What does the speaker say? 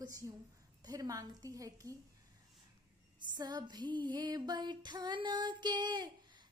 कुछ यूं फिर मांगती है कि सभी ये बैठन के।